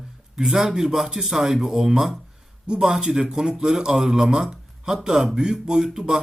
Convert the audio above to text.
Güzel bir bahçe sahibi olmak, bu bahçede konukları ağırlamak, hatta büyük boyutlu